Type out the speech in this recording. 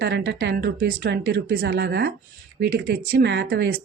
10 rupees, 20 rupees అలాగా వీటికి తెచ్చి మేత వేస్తూ.